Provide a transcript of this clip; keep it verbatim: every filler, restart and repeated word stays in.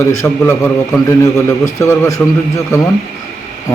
সবগুলো পর্ব কন্টিনিউ করলে বুঝতে পারবা সৌন্দর্য কেমন।